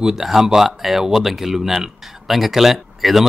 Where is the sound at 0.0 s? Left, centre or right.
Centre.